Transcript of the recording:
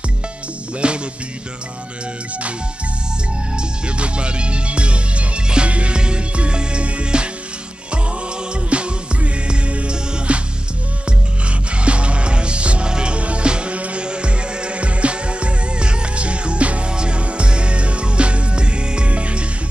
Wanna be down ass niggas. Everybody you hear talk about they real. Can't even spell it.